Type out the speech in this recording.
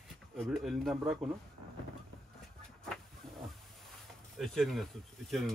Öbür elinden bırak onu. İki elinle tut. İki elinle.